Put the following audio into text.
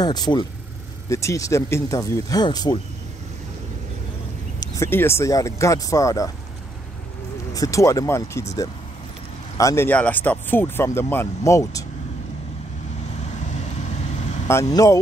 Hurtful. They teach them interview it hurtful. For here say you're the godfather for two of the man kids them. And then y'all stop food from the man mouth. And now